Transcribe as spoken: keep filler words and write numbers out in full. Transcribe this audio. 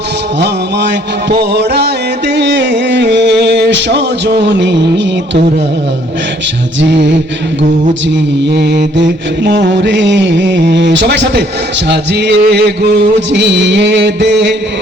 আমায় পড়ায় দে সজনী তোরা, সাজিয়ে গুজিয়ে দে মোরে। সবাই সাথে, সাজিয়ে গুজিয়ে দে।